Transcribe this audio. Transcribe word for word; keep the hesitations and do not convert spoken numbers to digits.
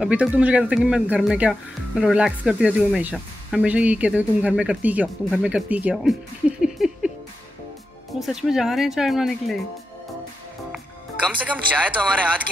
अभी तक तो मुझे कहता था कि मैं घर में क्या मतलब रिलैक्स करती रहती हूँ हमेशा, हमेशा यही कहते हो तुम घर में करती क्या हो, तुम घर में करती क्या हो। वो सच में जा रहे हैं चाय बनाने के लिए। कम से कम चाय तो हमारे हाथ की।